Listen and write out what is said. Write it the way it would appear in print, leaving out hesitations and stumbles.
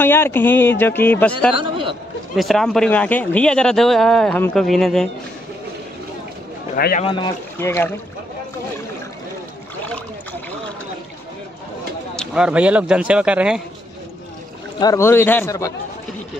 यार कहीं जो कि बस्तर विश्रामपुरी में आके भैया जरा दो हमको पीने दे भैया, मस्त किएगा। और भैया लोग जनसेवा कर रहे हैं और भूरू इधर।